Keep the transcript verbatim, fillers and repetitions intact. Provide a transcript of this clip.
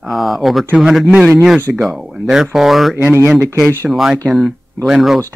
uh, over two hundred million years ago, and therefore any indication like in Glenrose